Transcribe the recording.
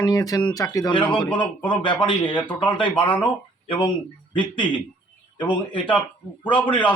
নিয়েছেন চাকরি দেওয়ার নাম এরকম করে। কোনো ব্যাপারই নেই, এটা টোটালটাই বানানো এবং ভিত্তিহীন এবং এটা পুরোপুরি।